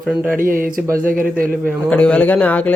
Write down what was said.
Friend ready అయ్యేసి bus దగ్గర అయితే వెళ్ళిపోయాము. అక్కడికి వెళ్ళగానే ఆకలి.